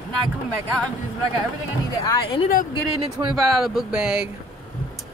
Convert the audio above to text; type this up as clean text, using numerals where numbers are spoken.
Not coming back out after this, but I got everything I needed. I ended up getting the $25 book bag.